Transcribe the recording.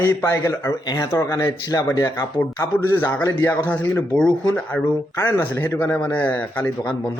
আহি পাই গ'ল আৰু এহেঁতৰ কাৰণে চিলাব দিয়া কাপোৰ দুযোৰ যোৱাকালি দিয়া কথা আছিল, কিন্তু বৰষুণ আৰু কাৰেণ্ট নাছিলে, সেইটো কাৰণে মানে কালি দোকান বন্ধ।